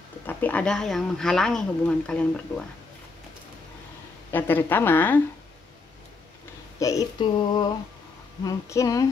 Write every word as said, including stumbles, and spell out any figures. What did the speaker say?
Tetapi ada yang menghalangi hubungan kalian berdua. Ya, terutama yaitu mungkin.